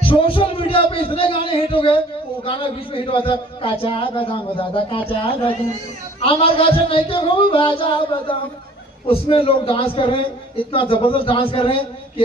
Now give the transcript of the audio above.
Social media पे इतने गाने हिट हो गए, वो गाना बीच में हिट हुआ था, काचा बादाम दादा काचा बादाम, हमारे गाछे नहीं के भाजा बादाम। उसमें लोग डांस कर रहे हैं, इतना जबरदस्त डांस कर रहे हैं कि।